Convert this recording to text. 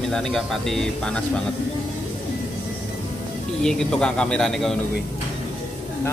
Mintane nggak pati panas banget. Piye iki tukang kamerane kono kuwi?